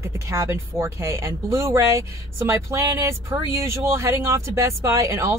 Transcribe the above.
At the Cabin 4K and Blu-ray. So my plan is, per usual, heading off to Best Buy and also